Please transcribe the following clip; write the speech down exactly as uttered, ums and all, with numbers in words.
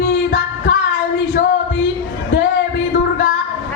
Dakshayani Sati Devi Durga.